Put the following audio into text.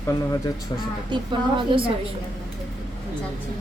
53,600 টাকা। 53,600। যাচ্ছেন।